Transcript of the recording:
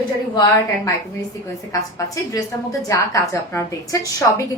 Work and micromini সিকোয়েন্সের কাজ পাচ্ছে। ড্রেসটার মধ্যে যা কাজ আপনারা দেখছেন সবই।